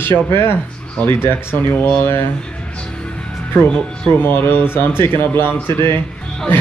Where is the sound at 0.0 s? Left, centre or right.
Left.